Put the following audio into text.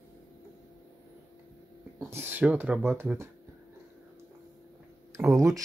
Все отрабатывает в лучшем.